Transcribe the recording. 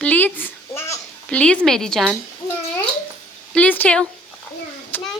Please please Mary Jan, please ठेव.